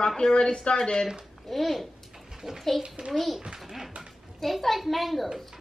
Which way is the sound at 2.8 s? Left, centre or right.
Right.